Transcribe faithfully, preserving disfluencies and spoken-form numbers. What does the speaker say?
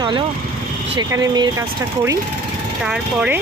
চলো সেখানে মেয়ের কাজটা করি, তারপরে।